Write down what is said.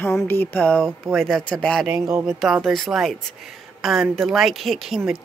Home Depot. Boy, that's a bad angle with all those lights. The light kit came with